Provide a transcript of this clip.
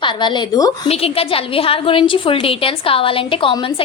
పర్వాలేదు. మీకు ఇంకా జల్విహార్ గురించి ఫుల్ డీటెయిల్స్ కావాలంటే కామెంట్.